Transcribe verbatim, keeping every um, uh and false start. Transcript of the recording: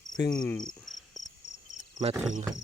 เพิ่ง มาถึงครับ